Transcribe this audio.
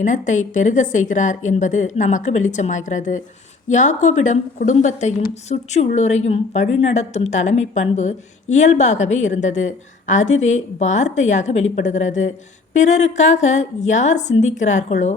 இனத்தை பெருக செய்கிறார் என்பது நமக்கு வெளிச்சமாகிறது. யாக்கோபிடம் குடும்பத்தையும் சுற்றி உள்ளோரையும் வழிநடத்தும் தலைமை பண்பு இயல்பாகவே இருந்தது. அதுவே வார்த்தையாக வெளிப்படுகிறது. பிறருக்காக யார் சிந்திக்கிறார்களோ